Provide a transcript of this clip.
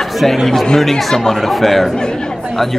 Saying he was mooning someone at a fair, and you